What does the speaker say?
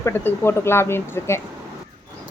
பண்ணுறதுக்கு போட்டுக்கலாம் அப்படின்ட்டு இருக்கேன்.